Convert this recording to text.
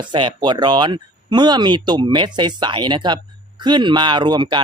แสบปวดร้อน เมื่อมีตุ่มเม็ดใสๆนะครับ ขึ้นมารวมกัน